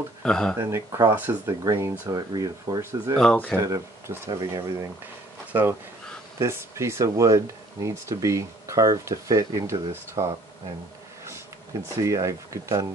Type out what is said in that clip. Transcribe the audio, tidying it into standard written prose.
Then it crosses the grain, so it reinforces it instead of just having everything. So this piece of wood needs to be carved to fit into this top, and you can see I've done